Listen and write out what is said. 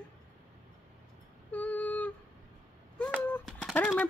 I don't remember.